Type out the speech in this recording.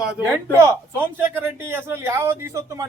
8 ಸೋಮಶೇಖರ್ ರೆಡ್ಡಿ ಹೆಸರಲ್ಲಿ ಯಾವ ಈ ಸೊತ್ತು.